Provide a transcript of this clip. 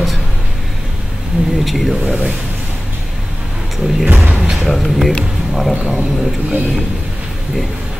ये चीज़ हो गया भाई। तो ये इस तरह से ये हमारा काम हो चुका है ये।